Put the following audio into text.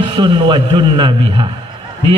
Sun wa junna biha. Dia